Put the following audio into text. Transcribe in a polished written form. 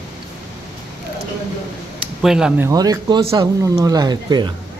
Pues las mejores cosas uno no las espera.